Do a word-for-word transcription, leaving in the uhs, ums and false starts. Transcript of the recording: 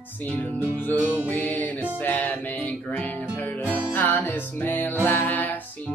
Seen a loser win, a sad man grin, heard an honest man lie. Seen